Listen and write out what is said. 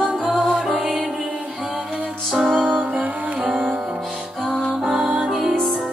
거리를 헤쳐가야 해. 가만히.